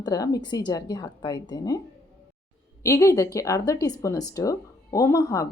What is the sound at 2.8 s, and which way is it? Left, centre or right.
Speech, centre.